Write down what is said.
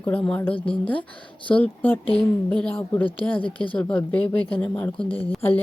ಕೂಡ ಮಾಡೋದ್ರಿಂದ ಸ್ವಲ್ಪ ಟೈಮ್ ಬೇರೆ ಆಗ್ಬಿಡುತ್ತೆ. ಅದಕ್ಕೆ ಸ್ವಲ್ಪ ಬೇಗ ಬೇಗನೆ ಮಾಡ್ಕೊತಾ ಇದ್ದೀನಿ. ಅಲ್ಲಿ.